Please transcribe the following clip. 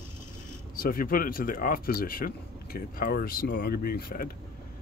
So if you put it to the off position, okay, power is no longer being fed.